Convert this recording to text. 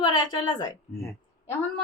চলে যায়। হ্যাঁ। এখন।